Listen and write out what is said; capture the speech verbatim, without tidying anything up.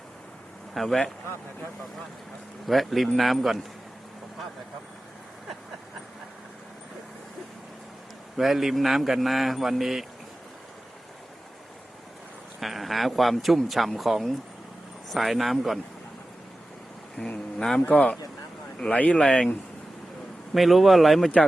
อ่ะแวะ แวะริมน้ำก่อน แวะริมน้ำกันนะวันนี้ หาหาความชุ่มฉ่ำของ สายน้ำก่อน อืมน้ำก็ ไหลแรง ไม่รู้ว่าไหลมาจาก